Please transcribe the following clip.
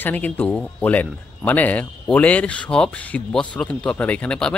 এখানে কিন্তু ওলেন, মানে ওলের সব শীতবস্ত্র কিন্তু আপনারা এখানে পাবেন।